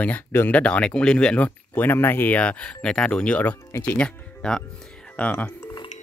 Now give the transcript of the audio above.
Nhá. Đường đất đỏ này cũng liên huyện luôn. Cuối năm nay thì người ta đổ nhựa rồi anh chị nhé. Đó.